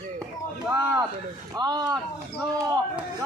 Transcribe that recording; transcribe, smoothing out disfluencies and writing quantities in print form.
7, 8, 9।